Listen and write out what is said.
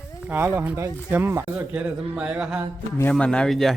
હાલો હંધાઈ જમવા. જો ઘેરે જમવા આવ્યા હા, મહેમાન આવી ગયા.